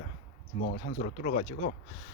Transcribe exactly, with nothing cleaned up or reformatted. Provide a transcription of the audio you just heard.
구멍을 산소로 뚫어 가지고.